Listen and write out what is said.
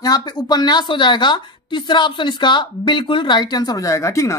यहाँ पे उपन्यास हो जाएगा। तीसरा ऑप्शन इसका बिल्कुल राइट आंसर हो जाएगा, ठीक ना।